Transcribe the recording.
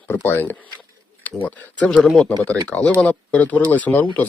Припаяні. От. Це вже ремонтна батарейка, але вона перетворилась в Наруто.